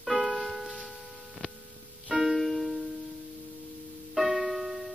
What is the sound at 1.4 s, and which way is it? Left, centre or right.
Music, left.